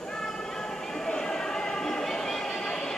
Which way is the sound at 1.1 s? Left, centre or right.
Centre.